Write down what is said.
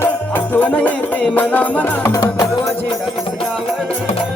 आठवण येते मना मनात भगवा झेंडा दिसल्यावर.